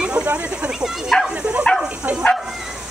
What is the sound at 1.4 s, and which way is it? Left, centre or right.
Bow-wow, right.